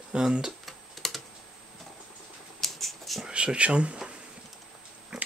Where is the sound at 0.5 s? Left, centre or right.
Centre.